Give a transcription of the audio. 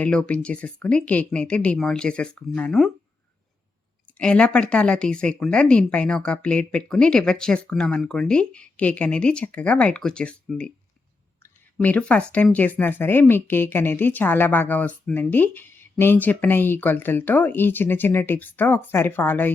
Open చేసేసుకుని కేక్ని అయితే డిమౌల్డ్ చేసేసుకుంటున్నాను. ఎలా పడితే అలా తీసేయకుండా దీనిపైన ఒక ప్లేట్ పెట్టుకుని రివర్స్ చేసుకున్నాం అనుకోండి, కేక్ అనేది చక్కగా బయటకు వచ్చేస్తుంది. మీరు ఫస్ట్ టైం చేసినా సరే మీ కేక్ అనేది చాలా బాగా వస్తుందండి. నేను చెప్పిన ఈ కొలతలతో, ఈ చిన్న చిన్న టిప్స్తో ఒకసారి ఫాలో.